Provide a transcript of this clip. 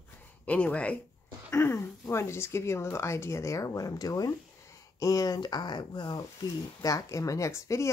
Anyway, I wanted to just give you a little idea there what I'm doing. And I will be back in my next video.